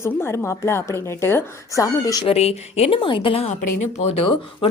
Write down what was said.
சும்மா மாப்பிள்ள அப்படின்னுட்டு சாமுண்டீஸ்வரி என்னம்மா இதெல்லாம் அப்படின்னு போதும்.